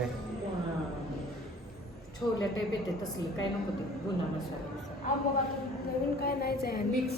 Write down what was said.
छोल्या type येते तसलं काय नको ते बुना मसाला. नवीन काय नाहीच आहे. मिक्स.